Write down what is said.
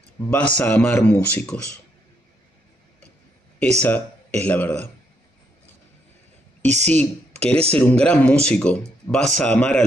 vas a amar músicos. Esa es la verdad. Y si querés ser un gran músico, vas a amar a